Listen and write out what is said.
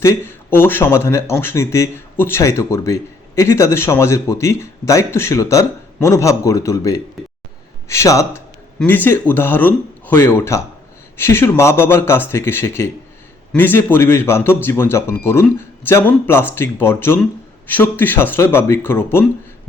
ও সমাধানে অংশ নিতে উৎসাহিত করবে। এটি তাদের সমাজের প্রতি দায়িত্বশীলতার মনোভাব গড়ে তুলবে। 7, নিজে উদাহরণ হয়ে ওঠা। শিশুর মা বাবার কাছ থেকে শেখে। নিজে পরিবেশ বান্ধব জীবনযাপন করুন, যেমন প্লাস্টিক বর্জন, শক্তি সাশ্রয় বা বৃক্ষরোপণ।